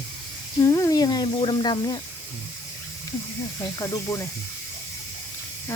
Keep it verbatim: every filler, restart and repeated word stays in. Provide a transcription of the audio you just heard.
อืมนี่ยังไงบูดำๆเนี่ย ไหนขอดูบูหน่อย